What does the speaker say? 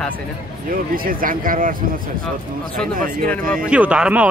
थाहा छैन। यो विशेष जानकारहरूसँग सोध्नुपर्छ, किनभने के हो धर्म?